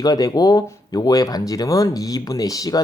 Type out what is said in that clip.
B가 되고 요거의 반지름은 2분의 C가.